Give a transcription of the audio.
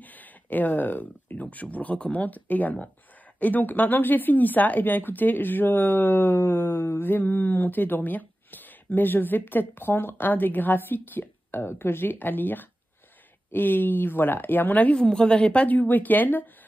Et donc, je vous le recommande également. Et donc, maintenant que j'ai fini ça, eh bien, écoutez, je vais monter dormir. Mais je vais peut-être prendre un des graphiques que j'ai à lire. Et voilà. Et à mon avis, vous ne me reverrez pas du week-end.